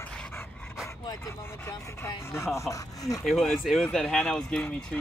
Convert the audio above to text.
What, did Mama jump and try and No, it was that Hannah was giving me treats.